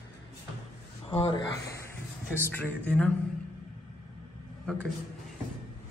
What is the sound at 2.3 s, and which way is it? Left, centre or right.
Speech, centre.